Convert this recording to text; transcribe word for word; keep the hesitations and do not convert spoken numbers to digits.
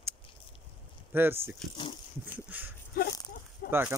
Персик. Так.